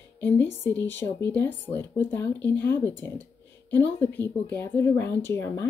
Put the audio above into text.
And this city shall be desolate, without inhabitant. And all the people gathered around Jeremiah.